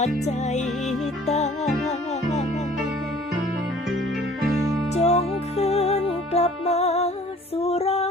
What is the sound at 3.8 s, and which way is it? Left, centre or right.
Music, centre.